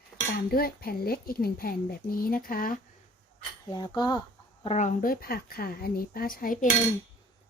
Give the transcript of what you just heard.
ตามด้วยแผ่นเล็กอีกหนึ่งแผ่นแบบนี้นะคะ แล้วก็รองด้วยผักค่ะ อันนี้ป้าใช้เป็น